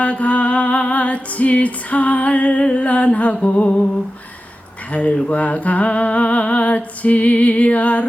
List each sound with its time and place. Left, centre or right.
0.0 s music: left
4.9 s music: left